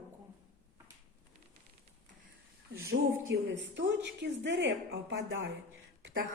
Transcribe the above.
Жовті листочки з дерев опадають, птахи.